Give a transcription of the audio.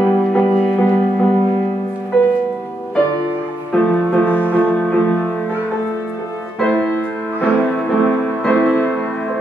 (no speech)